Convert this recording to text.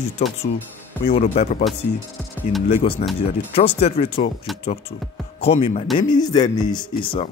You talk to when you want to buy property in Lagos, Nigeria. The trusted realtor you talk to. Call me. My name is Dennis Isong.